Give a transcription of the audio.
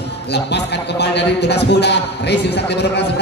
Lepaskan kembali dari Tunas Muda. Rizky Sakti.